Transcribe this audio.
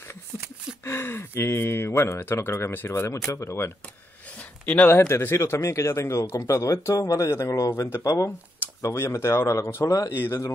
Y bueno, esto no creo que me sirva de mucho, pero bueno. Y nada, gente, deciros también que ya tengo comprado esto, ¿vale? Ya tengo los 20 pavos. Los voy a meter ahora a la consola y dentro de